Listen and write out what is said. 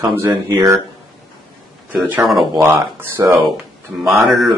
Comes in here to the terminal block. So to monitor